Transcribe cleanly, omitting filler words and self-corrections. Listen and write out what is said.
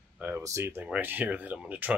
I have a seedling right here that I'm going to try